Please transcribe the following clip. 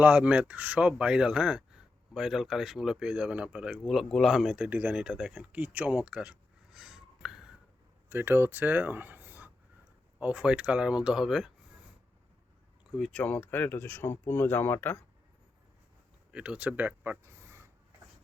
আহমেদ সব ভাইরাল, হ্যাঁ, ভাইরাল কালেকশনগুলো পেয়ে যাবেন আপনারা। গোলা আহমেদের ডিজাইন এটা দেখেন কি চমৎকার। তো এটা হচ্ছে অফ হোয়াইট কালারের মধ্যে হবে, খুবই চমৎকার। এটা হচ্ছে সম্পূর্ণ জামাটা, এটা হচ্ছে ব্যাক পার্ট।